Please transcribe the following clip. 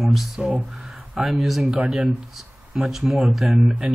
So I'm using Guardians much more than any.